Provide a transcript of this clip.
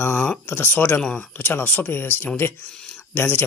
ད་ལྟ་སོགས་སྒྲ་ནང་འདོད་ཆགས་ལ་སོགས་པའི་ཟེར་ཡོང་དེ། བདེན་འཛིན་གྱི།